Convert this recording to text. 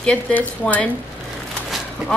Get this one.